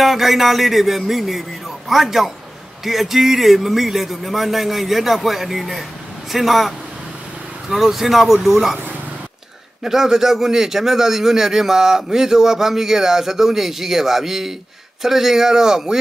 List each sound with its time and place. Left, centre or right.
0.0 s a man's voice: centre
7.7 s a man's voice: centre
9.8 s a man's voice: centre